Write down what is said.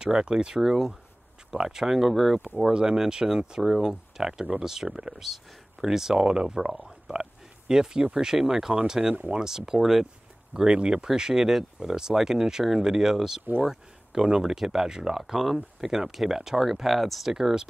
Directly through Black Triangle Group, or as I mentioned, through Tactical Distributors. Pretty solid overall. But if you appreciate my content, want to support it, greatly appreciate it, whether it's liking and sharing videos or going over to kitbadger.com, picking up KBAT target pads, stickers,